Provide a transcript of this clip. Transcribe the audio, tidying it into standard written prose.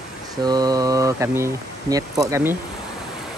So kami ni pok kami.